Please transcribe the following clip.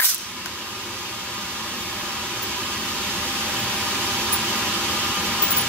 (no speech)